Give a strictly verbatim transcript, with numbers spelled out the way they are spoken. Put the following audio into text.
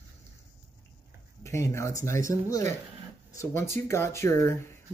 Okay, now it's nice and blue. Okay. So once you've got your